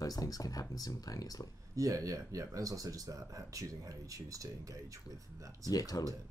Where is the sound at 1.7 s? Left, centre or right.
Right.